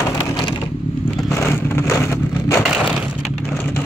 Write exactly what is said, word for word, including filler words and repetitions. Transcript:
(no speech)